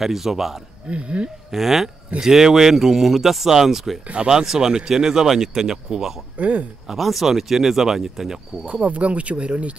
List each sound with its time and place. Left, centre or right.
0.0 s speech: centre
0.8 s speech: right
1.5 s speech: centre
4.3 s speech: centre
6.3 s speech: right
6.9 s speech: centre
8.8 s speech: right